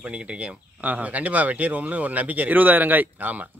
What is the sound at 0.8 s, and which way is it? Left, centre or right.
Speech, right.